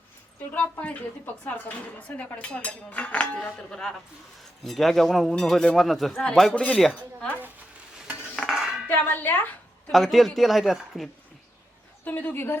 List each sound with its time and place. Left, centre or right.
0.5 s a man's voice: left
8.4 s dishes: centre
8.9 s speech: left
9.9 s a man's voice: centre
12.0 s speech: left